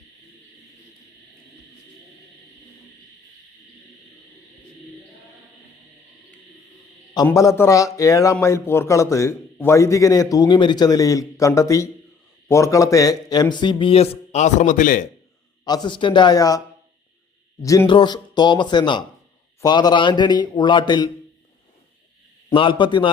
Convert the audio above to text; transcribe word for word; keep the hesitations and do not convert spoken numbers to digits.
അമ്പലത്തറ ഏഴാം മൈൽ പോർക്കളത്ത് വൈദികനെ തൂങ്ങിമരിച്ച നിലയിൽ കണ്ടെത്തി. പോർക്കളത്തെ M C B S ആശ്രമത്തിലെ അസിസ്റ്റന്റായ ജിൻറോഷ് തോമസ് എന്ന ഫാദർ ആന്റണി ഉള്ളാട്ടിൽ നാൽപ്പത്തിനാല്.